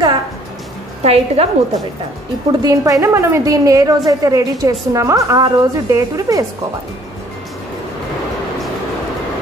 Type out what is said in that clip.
టైట్గా మూత పెట్టాలి. ఇప్పుడు దీనిపైన మనం దీన్ని ఏ రోజైతే రెడీ చేస్తున్నామో ఆ రోజు డేటులు వేసుకోవాలి.